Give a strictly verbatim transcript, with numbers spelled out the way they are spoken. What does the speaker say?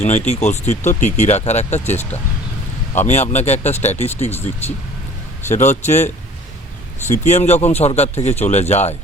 রাজনৈতিক অস্তিত্ব টিকিয়ে রাখার একটা চেষ্টা। আমি আপনাকে একটা স্ট্যাটিস্টিক্স দিচ্ছি, সেটা হচ্ছে সিপিএম যখন সরকার থেকে চলে যায়।